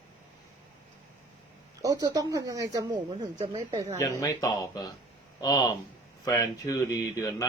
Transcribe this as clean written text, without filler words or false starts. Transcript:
โอ้จะต้องทำยังไงจมูกมันถึงจะไม่เป็นไร ยังไม่ตอบอ่ะอ้อม แฟนชื่อดีเดือนหน้า